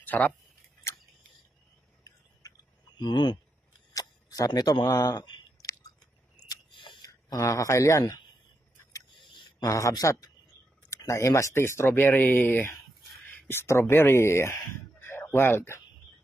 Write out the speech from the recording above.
Sarap. Sarap nito mga kakailian, mga kakabsat. Naimas ti strawberry wild.